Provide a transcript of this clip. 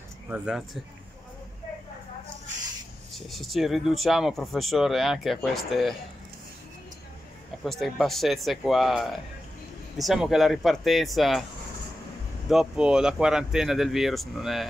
Guardate. Se ci riduciamo, professore, anche a queste bassezze qua, diciamo che la ripartenza dopo la quarantena del virus non è.